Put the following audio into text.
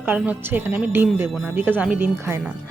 কারণ হচ্ছে এখানে আমি ডিম দেবো না, because আমি ডিম খাই না।